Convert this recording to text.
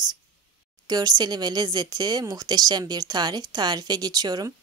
Görseli ve lezzeti muhteşem bir tarif. Tarife geçiyorum.